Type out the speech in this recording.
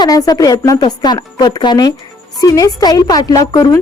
जाण्याचा प्रयत्नात असताना पथकाने सिने स्टाईल पाठलाग करून.